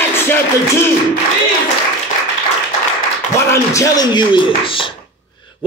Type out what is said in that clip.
Acts chapter 2. What I'm telling you is,